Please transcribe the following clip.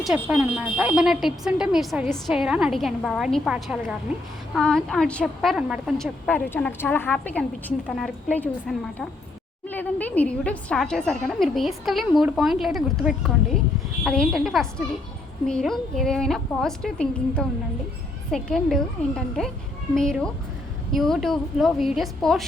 చెప్పాను అనమాట. ఏమైనా టిప్స్ ఉంటే మీరు సజెస్ట్ చేయరా అని అడిగాను భవానీ పాఠశాల గారిని. ఆవిడ చెప్పారనమాట, తను చెప్పారు. నాకు చాలా హ్యాపీగా అనిపించింది తన రిప్లై చూసి అనమాట. లేదండి, మీరు యూట్యూబ్ స్టార్ట్ చేశారు కదా, మీరు బేసికల్లీ 3 పాయింట్లు అయితే గుర్తుపెట్టుకోండి. అదేంటంటే ఫస్ట్ది, మీరు ఏదేమైనా పాజిటివ్ థింకింగ్తో ఉండండి. సెకండ్ ఏంటంటే మీరు యూట్యూబ్లో వీడియోస్ పోస్ట్